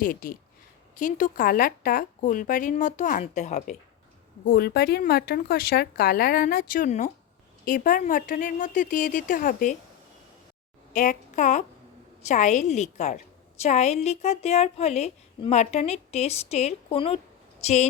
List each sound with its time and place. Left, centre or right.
0.0 s a woman's voice: left
4.4 s a woman's voice: left
10.9 s a woman's voice: left